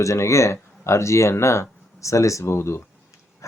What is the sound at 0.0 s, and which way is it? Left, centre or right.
Speech, left.